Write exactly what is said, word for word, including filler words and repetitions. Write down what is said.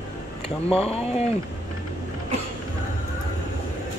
Come on.